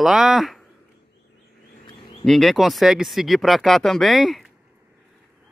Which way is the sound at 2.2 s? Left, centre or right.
Centre.